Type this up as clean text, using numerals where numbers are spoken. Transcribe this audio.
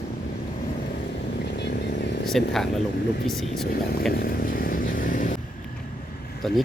เส้นทางละลมลูกที่4สวยงามแค่ไหนครับ ตอนนี้